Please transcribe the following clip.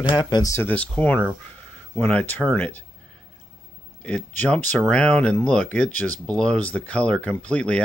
What happens to this corner when I turn it? It jumps around, and look, it just blows the color completely